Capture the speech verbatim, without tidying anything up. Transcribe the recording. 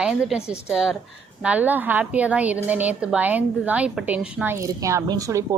பயந்துட்டேன் சிஸ்டர், நல்லா ஹாப்பியாக தான் இருந்தேன், நேற்று பயந்து தான் இப்போ டென்ஷனாக இருக்கேன் அப்படின்னு சொல்லி.